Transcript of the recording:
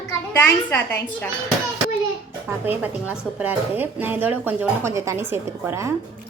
தேங்க்ஸ்டா, தேங்க்ஸ்டா. பார்க்கவே பார்த்தீங்களா சூப்பராக இருக்குது. நான் இதோட கொஞ்சம் இன்னும் கொஞ்சம் தண்ணி சேர்த்துக்க போகிறேன்.